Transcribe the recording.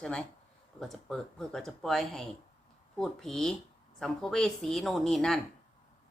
ช่ไหมเพิ่นก็จะเปิดเพิ่นก็จะปล่อยให้ พูดผีสัมภเวสีโน่นนี่นั่น